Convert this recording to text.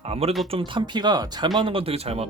아무래도 좀 탄피가 잘 맞는 건 되게 잘 맞고.